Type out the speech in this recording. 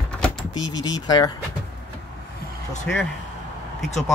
DVD player just here. Picks up